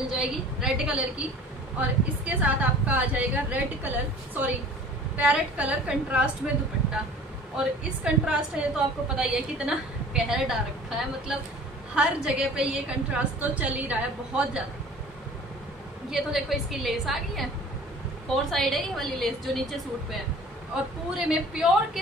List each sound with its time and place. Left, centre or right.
0.2 s a woman's voice: centre
16.1 s a woman's voice: centre
20.7 s a woman's voice: centre